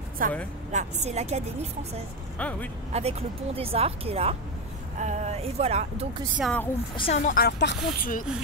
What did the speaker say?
Ça, là, c'est l'Académie française. Ah oui. Avec le pont des Arts qui est là. Et voilà, donc c'est un. Alors par contre,